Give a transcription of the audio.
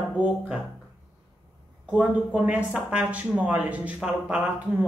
Boca, quando começa a parte mole, a gente fala o palato.